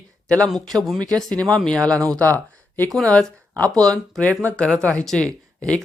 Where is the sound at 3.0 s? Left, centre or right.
Centre.